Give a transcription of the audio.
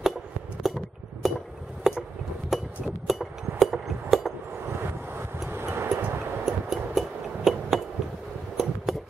(no speech)